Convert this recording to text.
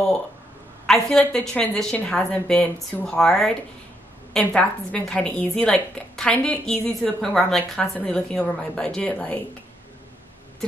I feel like the transition hasn't been too hard. In fact, it's been kind of easy, like kind of easy to the point where I'm like constantly looking over my budget, like, did